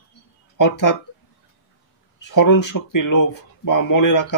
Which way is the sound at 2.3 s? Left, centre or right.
Left.